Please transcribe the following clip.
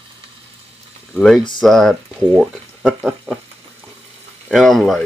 Lakeside pork. And I'm like,